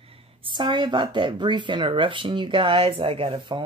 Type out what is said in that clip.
Sorry about that brief interruption, you guys. I got a phone